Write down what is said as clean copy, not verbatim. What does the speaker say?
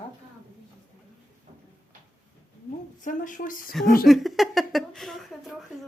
Ну, це на щось схоже. Ну, трохи, трохи.